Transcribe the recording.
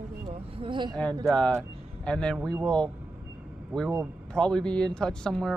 And then we will probably be in touch somewhere.